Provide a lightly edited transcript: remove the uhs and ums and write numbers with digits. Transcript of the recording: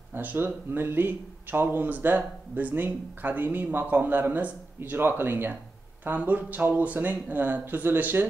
Shu milliy cholg'umizda bizning qadimiy maqomlarimiz ijro qilingan. Tambur cholg'usining tuzilishi.